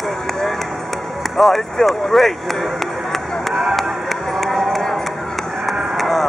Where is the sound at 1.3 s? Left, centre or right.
Centre.